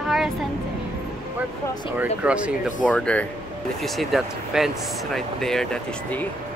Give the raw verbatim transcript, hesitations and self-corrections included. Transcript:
Sahara Center. We're crossing We're the crossing the border. And if you see that fence right there, that is the